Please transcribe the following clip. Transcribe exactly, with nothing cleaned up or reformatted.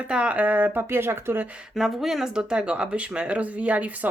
Karta papieża, który nawołuje nas do tego, abyśmy rozwijali w sobie